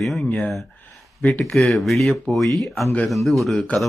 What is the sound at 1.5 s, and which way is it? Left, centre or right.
Speech, centre.